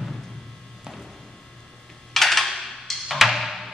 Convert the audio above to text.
(no speech)